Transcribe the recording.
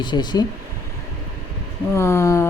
తీసేసి.